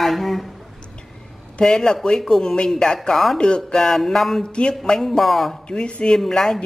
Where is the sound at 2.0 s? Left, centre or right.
Centre.